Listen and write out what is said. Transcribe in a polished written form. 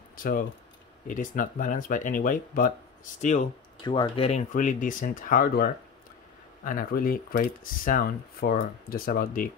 So it is not balanced by any way, but still you are getting really decent hardware and a really great sound for just about the